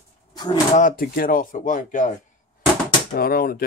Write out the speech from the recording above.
Pretty hard to get off, it won't go. I don't want to